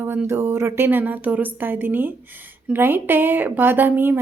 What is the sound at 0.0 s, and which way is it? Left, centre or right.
A woman's voice, right.